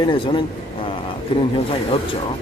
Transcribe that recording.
에서는 그런 현상이 없죠.